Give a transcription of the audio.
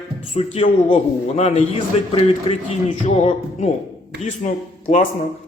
суттєву вагу. Вона не їздить при відкритті нічого. Ну, дійсно класна.